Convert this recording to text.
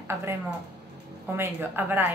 Avremo, o meglio, avrai.